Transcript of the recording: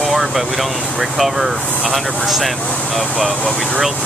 Ore, but we don't recover 100% of what we drill.